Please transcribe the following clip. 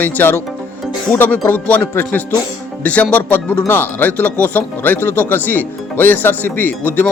నిర్వహించారు. కూటమి ప్రభుత్వాన్ని ప్రశ్నిస్తూ డిసెంబర్ 13న రైతుల కోసం రైతులతో కలిసి వైఎస్ఆర్సీపీ ఉద్యమం.